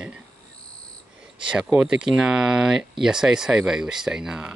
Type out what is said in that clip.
社交的な野菜栽培をしたいな。